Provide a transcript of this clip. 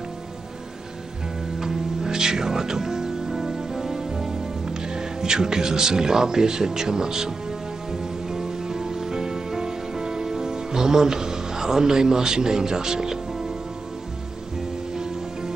Չի հավատում։ Ինչ որ քեզ ասել է։ Պապ, ես այդ չեմ ասում։ Մաման Աննայի մասին է ինձ ասել։